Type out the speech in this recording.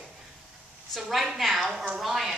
So right now, Orion